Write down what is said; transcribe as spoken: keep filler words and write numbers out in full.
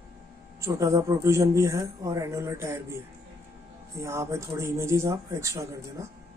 छोटा सा प्रोट्रूजन भी है और एनुलर टायर भी है। यहाँ पे थोड़ी इमेजेस आप एक्स्ट्रा कर देना।